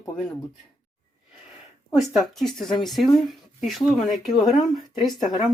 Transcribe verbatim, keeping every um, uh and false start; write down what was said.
Повинно бути. Ось так тісто замісили. Пішло в мене кілограм триста грам.